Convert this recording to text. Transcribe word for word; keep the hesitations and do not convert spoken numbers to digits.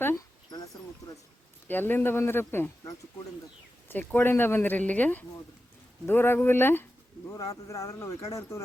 ನನ್ನ ಹೆಸರು ಮುತ್ತುರಾಜ್. ಎಲ್ಲಿಂದ ಬಂದಿರಪ್ಪ? ನಾವು ಚಿಕ್ಕೋಡಿಂದ. ಚಿಕ್ಕೋಡಿಂದ ಬಂದಿರಿ ಇಲ್ಲಿಗೆ? ಹೌದು. ದೂರ ಆಗುದಿಲ್ಲ? ದೂರ ಆತದ್ರಿ, ಆದ್ರೆ ನಾವು ಈ ಕಡೆ ಇರ್ತೀವ್ರಿ.